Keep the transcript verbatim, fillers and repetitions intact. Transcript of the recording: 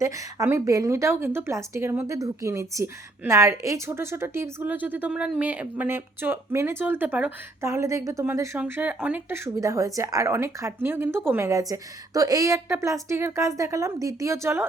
আমি বেলনিটাও কিন্তু প্লাস্টিকের মধ্যে ঢুকিয়ে নিচ্ছি। আর এই ছোট ছোট টিপসগুলো যদি তোমরা মানে মেনে চলতে পারো, তাহলে দেখবে তোমাদের সংসারে অনেকটা সুবিধা হয়েছে আর অনেক খাটনিও কিন্তু কমে গেছে। তো এই একটা প্লাস্টিকের কাজ দেখালাম। দ্বিতীয় চলো।